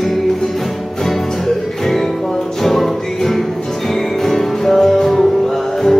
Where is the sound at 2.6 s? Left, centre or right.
Centre.